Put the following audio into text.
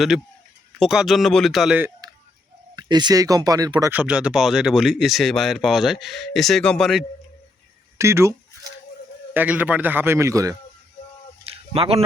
যদি পোকার জন্য বলি তাহলে এসিআই কোম্পানির প্রোডাক্ট সব জায়গাতে পাওয়া যায়, এটা বলি এসিআই বায়ার পাওয়া যায়। এসিআই কোম্পানির টিডু 1 লিটার পানিতে হাফ ml করে। মাকড়।